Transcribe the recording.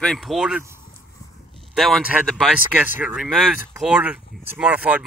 Been ported. That one's had the base gasket removed, ported. It's modified.